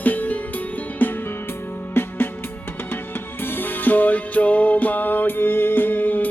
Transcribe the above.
철조망이.